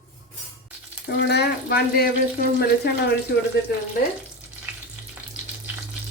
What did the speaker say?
നമ്മുടെ 1 table spoon വെളിച്ചെണ്ണ ഒഴിച്ചു കൊടുത്തിട്ടുണ്ട്.